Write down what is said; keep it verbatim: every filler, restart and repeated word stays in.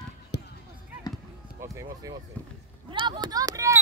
Mocniej, mocniej, mocniej. Brawo, dobre!